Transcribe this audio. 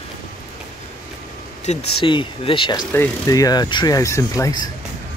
Didn't see this yesterday, the treehouse in place.